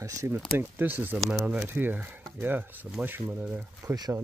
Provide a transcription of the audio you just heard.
I seem to think this is the mound right here. Yeah, it's a mushroom under there. Push on.